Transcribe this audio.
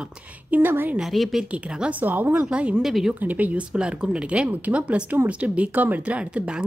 இந்த மாதிரி நிறைய பேர் கேட்குறாங்க. ஸோ அவங்களுக்குலாம் இந்த வீடியோ கண்டிப்பாக யூஸ்ஃபுல்லாக இருக்கும்னு நினைக்கிறேன். முக்கியமாக +2 முடிச்சுட்டு பிகாம் எடுத்துட்டு அடுத்து பேங்க்